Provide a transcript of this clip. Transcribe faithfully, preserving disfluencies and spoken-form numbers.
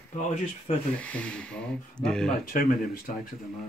But I just prefer to let things evolve. I haven't Yeah. made too many mistakes at the moment.